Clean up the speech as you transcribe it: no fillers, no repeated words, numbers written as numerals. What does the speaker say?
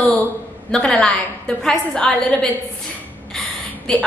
So not gonna lie, the prices are a little bit, they